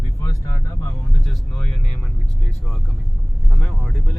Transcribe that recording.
Before start up, I want to just know your name and which place you are coming from. Am I audible?